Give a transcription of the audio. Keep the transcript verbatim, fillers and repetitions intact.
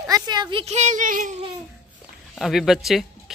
ऐसे अभी खेल रहे हैं। अभी बच्चे।